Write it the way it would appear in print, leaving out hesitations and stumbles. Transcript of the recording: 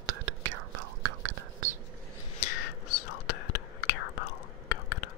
Salted caramel coconuts. Salted caramel coconuts.